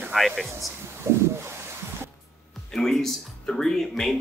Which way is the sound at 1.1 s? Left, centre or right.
Right.